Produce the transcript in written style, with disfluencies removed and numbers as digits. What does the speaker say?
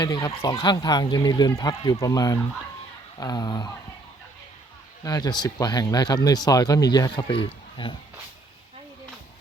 นี่ครับสองข้างทางจะมีเรือนพักอยู่ประมาณ น่าจะ10กว่าแห่งได้ครับ ในซอยก็มีแยกเข้าไปอีกนะฮะ